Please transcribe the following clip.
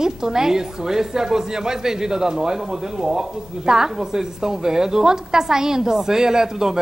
Né? Isso, esse é a cozinha mais vendida da Neumann, modelo Opus, do jeito que vocês estão vendo. Quanto que tá saindo? Sem eletrodoméstico.